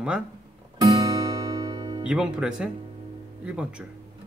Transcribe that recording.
2번 fret의 1번 줄.